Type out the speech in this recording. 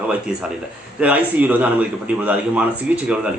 வைத்தியசாலையில் ஐசியூவில் வந்து அனுமதிக்கப்பட்டு இப்பொழுது அதிகமான சிகிச்சைகள் வந்து.